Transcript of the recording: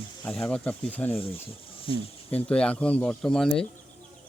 আর হ্যাঁ পিছনে রয়েছে। কিন্তু এখন বর্তমানে।